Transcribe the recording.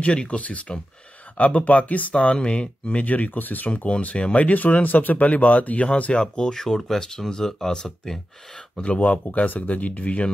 Major ecosystem, अब पाकिस्तान में major ecosystem कौन से हैं? My dear student, सबसे पहली बात, यहाँ से आपको शॉर्ट क्वेश्चंस आ सकते हैं, मतलब वो आपको कह सकते हैं जी डिवीजन।